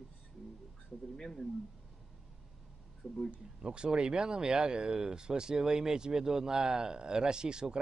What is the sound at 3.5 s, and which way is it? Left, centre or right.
Speech, centre.